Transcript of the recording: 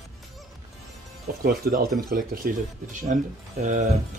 Of course, to the Ultimate Collector Series Edition.